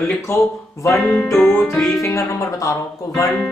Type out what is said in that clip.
लिखो 1 2 3, finger number बता रहा हूं आपको, 1।